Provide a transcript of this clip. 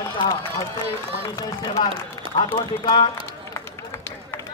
हस्ते मनीषा शेलार हातवरती का.